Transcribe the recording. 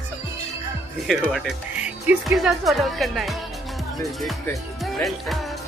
किसके साथ sort out करना है? नहीं, देखते हैं।